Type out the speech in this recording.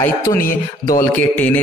দায়িত্ব নিয়ে দলকে টেনে।